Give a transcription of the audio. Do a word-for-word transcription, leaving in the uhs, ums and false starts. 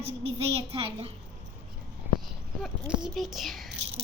Bize yeterli. İyi peki.